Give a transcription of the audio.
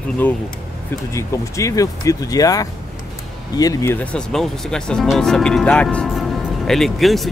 Novo, filtro de combustível, filtro de ar e ele mesmo. Essas mãos, você com essas mãos, essa habilidade, a elegância.